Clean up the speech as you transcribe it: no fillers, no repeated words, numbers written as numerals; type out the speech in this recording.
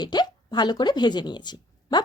কেটে ভালো করে ভেজে নিয়েছি বা।